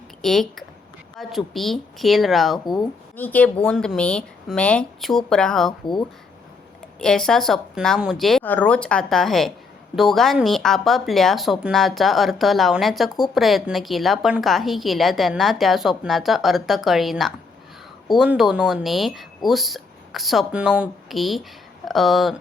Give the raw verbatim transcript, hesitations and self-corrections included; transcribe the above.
एक छुपा छुपी खेल रहा हूँ. पानी के बूंद में मैं छुप रहा हूँ, ऐसा सपना मुझे हर रोज आता है. दोघांनी आपापल्या स्वप्नाचा अर्थ लावण्याचा खूप प्रयत्न केला, पण काही केल्या त्यांना त्या स्वप्नाचा अर्थ कळेना. उन दोनों ने उस सपनों की.